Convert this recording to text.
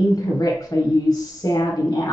Incorrectly use sounding out.